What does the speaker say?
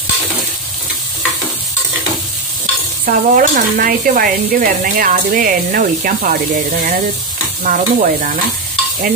സവോള നന്നായിട്ട് വഴണ്ടി വരണമെങ്കിൽ ആദ്യമേ എണ്ണ ഒഴിക്കാൻ പാടില്ലായിരുന്നു, ഞാനത് മറന്നുപോയതാണ്.